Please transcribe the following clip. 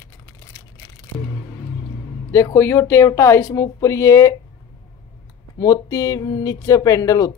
देखो यो टेवटा, इसमें ऊपर ये मोती, नीचे पेंडल होता।